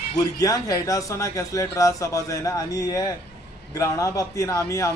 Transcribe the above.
भुरग्यांक खेळटा आसतना कसले त्रास जावपा जायना. आनी हे ग्रावंडा बाबतीन आमी.